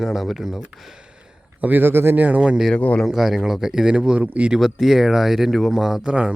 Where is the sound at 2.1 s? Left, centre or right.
Right.